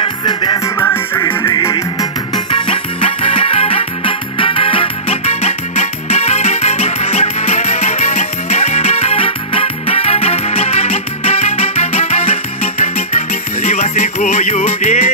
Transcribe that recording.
Мерседес машины. Лилась рекою.